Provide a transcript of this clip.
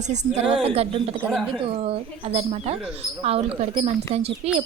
తీసేసిన తర్వాత గడ్డి ఉంటుంది కదండి, అదనమాట. ఆవులకి పెడితే మంచిదని చెప్పి.